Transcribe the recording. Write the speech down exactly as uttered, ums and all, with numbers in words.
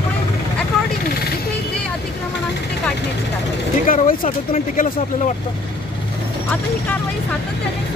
Accordingly जिथे जे अतिक्रमण आहे ते काढण्याची कारवाई. ही कारवाई सातत्याने टिकेल असं आपल्याला वाटतं? आता ही कारवाई सातत्याने.